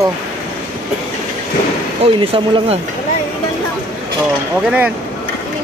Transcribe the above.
Oh, inisa mo lang ah. Wala, ilan lang. Oh, okay na yan.